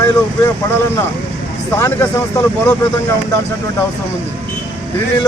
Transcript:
ఉపయోగపడాలన్నా స్థానిక సంస్థలు బలోపేతంగా ఉండాల్సినటువంటి అవసరం ఉంది. ఢిల్లీలో.